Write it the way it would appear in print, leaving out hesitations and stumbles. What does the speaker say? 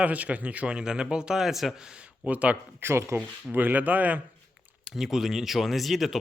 Нічого ніде не болтається. Отак чітко виглядає, нікуди нічого не з'їде.